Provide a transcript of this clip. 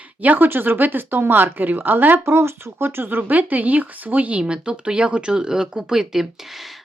Я хочу зробити 100 маркерів, але просто хочу зробити їх своїми. Тобто я хочу купити.